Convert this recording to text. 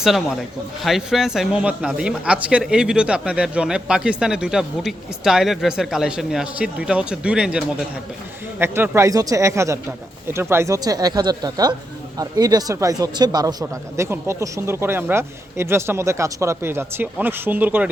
আসসালামু আলাইকুম। Hi friends, আমি মোহাম্মদ নাদিম। আজকের এই ভিডিওতে আপনাদের জন্য পাকিস্তানের দুইটা বুটিক স্টাইলের ড্রেসের কালেকশন নিয়ে আসছি। দুইটা হচ্ছে দুই রেঞ্জের মধ্যে থাকবে। একটার প্রাইস হচ্ছে 1000 টাকা, এটার প্রাইস হচ্ছে 1000 টাকা, আর এই ড্রেসটার প্রাইস হচ্ছে 1200 টাকা। দেখুন কত সুন্দর করে আমরা এই ড্রেসটার মধ্যে কাজ করা পেয়ে যাচ্ছি, অনেক সুন্দর করে।